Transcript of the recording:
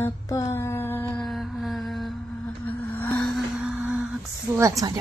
Box? Let's find out.